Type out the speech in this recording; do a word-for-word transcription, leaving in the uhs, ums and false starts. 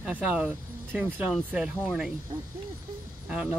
I saw a tombstone said horny. I don't know.